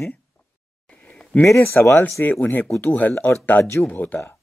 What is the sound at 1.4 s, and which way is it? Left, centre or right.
Speech, left.